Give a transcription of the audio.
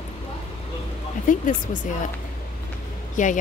I think this was it. Yeah.